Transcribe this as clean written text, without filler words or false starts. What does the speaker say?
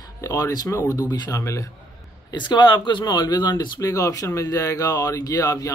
और इसमें उर्दू भी शामिल है। इसके बाद आपको इसमें always on display का ऑप्शन मिल जाएगा और ये आप यहाँ।